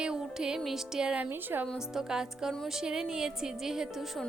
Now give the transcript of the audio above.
উঠে মিষ্টি আর আমি সমস্ত কাজকর্ম সেরে নিয়েছি, যেহেতু।